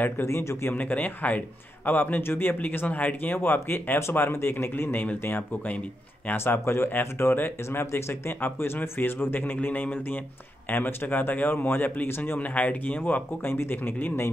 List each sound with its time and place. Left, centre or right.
0.0 s a man's voice: left
0.7 s speech: left
6.3 s a man's voice: left